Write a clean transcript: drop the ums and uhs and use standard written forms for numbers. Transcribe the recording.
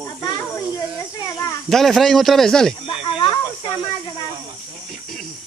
Abajo y yo estoy abajo. Dale, Efraín, otra vez, dale. Abajo está más abajo.